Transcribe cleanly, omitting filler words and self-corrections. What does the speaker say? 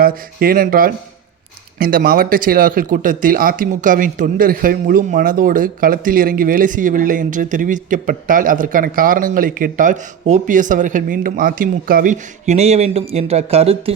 ஏனென்றால் இந்த மாவட்ட செயலாளர்கள் கூட்டத்தில் அதிமுகவின் தொண்டர்கள் முழு மனதோடு களத்தில் இறங்கி வேலை செய்யவில்லை என்று தெரிவிக்கப்பட்டால் அதற்கான காரணங்களை கேட்டால் ஓபிஎஸ் அவர்கள் மீண்டும் அதிமுகவில் இணைய வேண்டும் என்ற கருத்து.